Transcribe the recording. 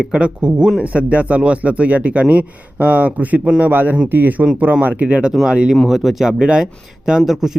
कडक ऊन सध्या चालू असल्याचं या ठिकाणी कृषी उत्पन्न बाजार समिती यशवंतपुरा मार्केट यार्डातून आलेली महत्त्वाची अपडेट आहे. त्यानंतर कृषी.